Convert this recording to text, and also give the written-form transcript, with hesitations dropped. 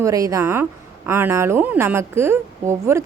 உரை தான். ஆனாலும் நமக்கு ஒவ்வொரு.